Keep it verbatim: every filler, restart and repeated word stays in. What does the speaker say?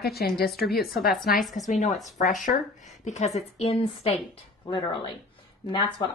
And distribute, so that's nice because we know it's fresher because it's in state, literally. And that's what